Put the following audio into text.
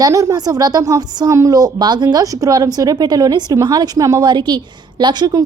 ధనుర్మాస వ్రత మహోత్సవంలో భాగంగా శుక్రవారం సూర్యాపేటలోని శ్రీ మహాలక్ష్మి అమ్మవారికి లక్ష.